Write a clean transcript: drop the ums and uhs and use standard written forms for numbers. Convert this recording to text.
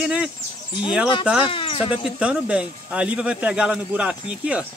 Né? E ela tá se adaptando bem. A Lívia vai pegar ela no buraquinho aqui, ó.